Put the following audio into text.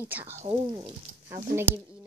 Eat at home. How can I give you?